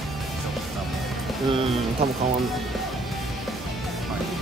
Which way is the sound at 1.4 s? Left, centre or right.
Centre.